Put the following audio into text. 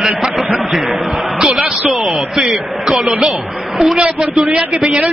Del Pato Sánchez. Golazo de Cololó. Una oportunidad que Peñarol.